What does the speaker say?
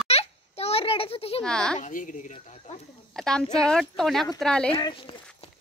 तेव्हा रडत होते. हा, आता आमचं टोन्या कुत्रा आले.